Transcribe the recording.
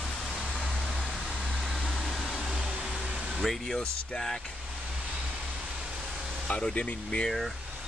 Radio stack, auto dimming mirror.